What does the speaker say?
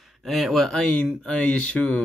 Well, I should.